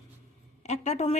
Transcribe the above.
একটা টমেটো।